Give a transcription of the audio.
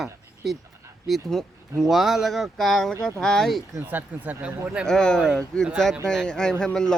ปิดหัวแล้วก็กลางแล้วก็ท้าย ขึ้นซัด ขึ้นซัด ข้างบนน่ะ เออ ขึ้นซัดให้มันล